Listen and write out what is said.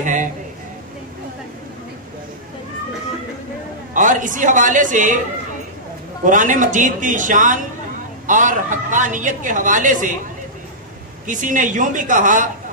हैं। और इसी हवाले से कुरान मजीद की शान और हक्कानियत के हवाले से किसी ने यूं भी कहा।